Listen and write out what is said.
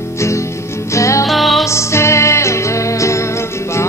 Hello, sailor.